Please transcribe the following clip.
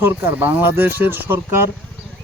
সরকার, বাংলাদেশের সরকার।